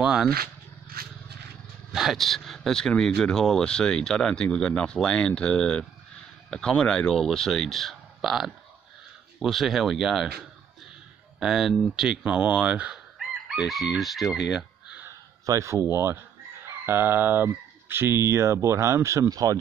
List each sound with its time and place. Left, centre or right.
0.0 s speech: centre
1.9 s speech: centre
11.3 s speech: centre
12.9 s chicken: centre
15.0 s a sound: right
16.6 s speech: right
19.2 s speech: right